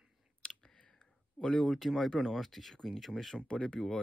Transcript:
Volevo ultimare i pronostici, quindi ci ho messo un po' di più.